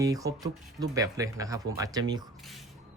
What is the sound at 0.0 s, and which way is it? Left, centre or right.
Speech, centre.